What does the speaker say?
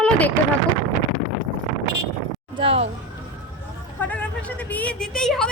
চলো দেখতে থাকো। যাও। ফটোগ্রাফারের সাথে বিয়ে দিতেই হবে।